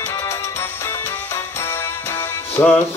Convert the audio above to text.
Sa.